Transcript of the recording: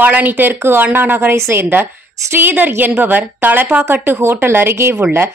பழனி தெற்கு அண்ணா நகரை சேர்ந்த ஸ்ரீதர் என்பவர் தலப்பாக்கட்டு ஹோட்டல் அருகே உள்ள